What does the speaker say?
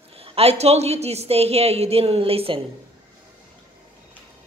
I told you to stay here, you didn't listen.